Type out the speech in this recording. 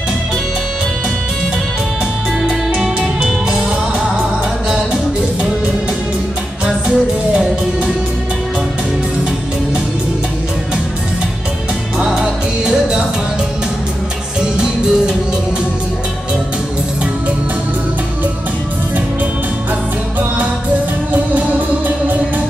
ආගිය ගමන් සිහිවී.